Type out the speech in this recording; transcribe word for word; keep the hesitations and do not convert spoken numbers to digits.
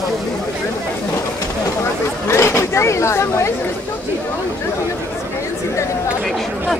Today, in some ways, it's not you don't, not enough experience in that department.